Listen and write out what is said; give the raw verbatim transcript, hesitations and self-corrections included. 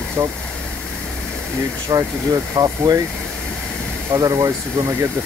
Top. You try to do it halfway, otherwise you're gonna get the